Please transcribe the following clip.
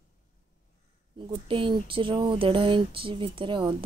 1 ଇଞ୍ଚରୁ 1.5 inch ଭିତରେ ଅଦା।